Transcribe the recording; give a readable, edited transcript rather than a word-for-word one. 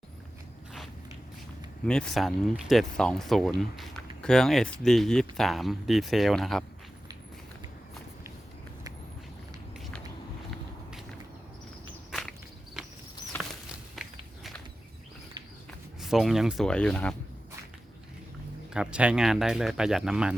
นิสสัน 720 เครื่อง SD 23 ดีเซลนะครับ ทรงยังสวยอยู่นะครับ ครับใช้งานได้เลยประหยัดน้ำมัน